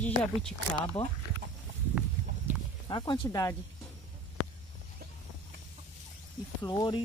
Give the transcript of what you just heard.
De jabuticaba, ó. A quantidade de flores.